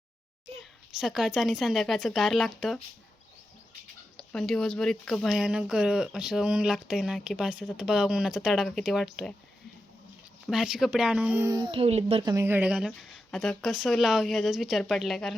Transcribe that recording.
सकाळचं आणि संध्याकाळचं गार लागतं, पण दिवसभर इतकं भयानक असं ऊन लागतंय ना की बास. आता बघा उन्हाचा तडाखा किती वाटतोय. बाहेरचे कपडे आणून ठेवलेत बरं का मी घड्या घालून. आता कसं लाव ह्याचाच विचार पडलाय, कारण.